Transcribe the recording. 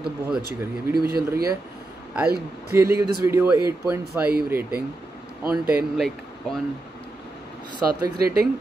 तो बहुत अच्छी करी है। वीडियो भी चल रही है। I clearly give this video 8.5 rating on 10, like on Satvik rating.